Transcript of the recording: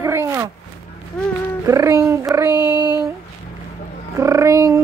Kring oh. Kring kring. Kring.